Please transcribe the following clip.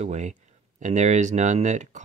away, and there is none that